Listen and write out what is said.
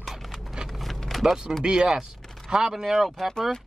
That's some BS. Habanero pepper.